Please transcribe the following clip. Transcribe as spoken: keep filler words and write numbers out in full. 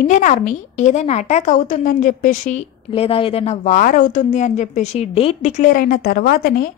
Indian army ఏదైనా attack అవుతుందని చెప్పేసి లేదా ఏదైనా వార్ అవుతుంది అని చెప్పేసి డేట్ డిక్లేర్ అయిన తర్వాతనే.